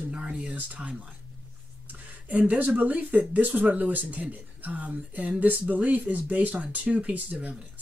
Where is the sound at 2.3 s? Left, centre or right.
Right.